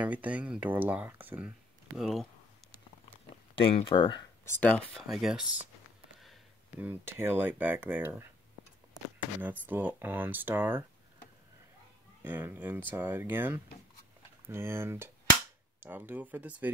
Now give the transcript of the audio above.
Everything, door locks, and little thing for stuff, I guess. And tail light back there. And that's the little OnStar. And inside again. And that'll do it for this video.